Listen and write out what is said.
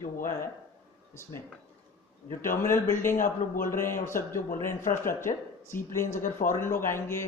जो हुआ है इसमें, जो टर्मिनल बिल्डिंग आप लोग बोल रहे हैं और सब जो बोल रहे हैं infrastructure, सी प्लेन्स अगर फॉरेन लोग आएंगे।